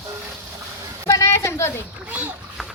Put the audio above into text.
બનાવે સંતો.